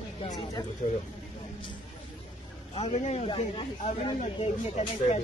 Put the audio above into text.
See it? Let me tell you. When you're dead, yet and